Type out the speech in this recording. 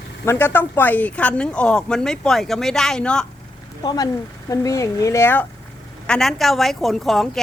มันก็ต้องปล่อยอีกคันนึงออก มันไม่ปล่อยก็ไม่ได้เนาะ เพราะมันมีอย่างนี้แล้ว อันนั้นก็เอาไว้ขนของแก